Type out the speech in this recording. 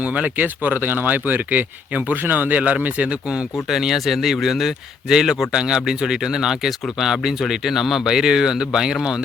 உங்கள் மேலே கேஸ் போடுறதுக்கான வாய்ப்பும் இருக்குது. என் புருஷனை வந்து எல்லாருமே சேர்ந்து கூட்டணியாக சேர்ந்து இப்படி வந்து ஜெயிலில் போட்டாங்க அப்படின்னு சொல்லிட்டு வந்து நான் கேஸ் கொடுப்பேன் அப்படின்னு சொல்லிட்டு நம்ம பைரவி வந்து பயங்கரமாக வந்து.